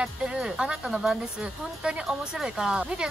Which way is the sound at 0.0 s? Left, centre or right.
Centre.